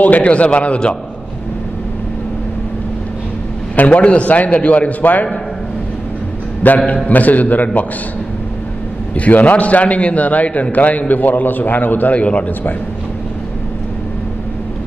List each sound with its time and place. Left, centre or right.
0.0 s a man's voice: left
3.7 s a man's voice: left
6.6 s a man's voice: left
9.1 s a man's voice: left